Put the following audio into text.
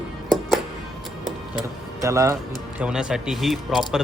तर त्याला ठेवण्यासाठी ही प्रॉपर.